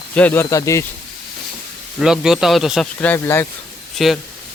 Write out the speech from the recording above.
જય દ્વારકાધીશ. બ્લોગ જોતા હોય તો subscribe, like, share.